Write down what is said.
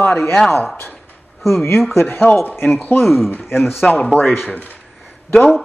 Out who you could help include in the celebration. Don't